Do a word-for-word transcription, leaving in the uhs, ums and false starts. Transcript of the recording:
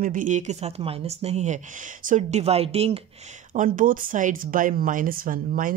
में भी ए के साथ माइनस नहीं है। So dividing on both sides by minus one, minus.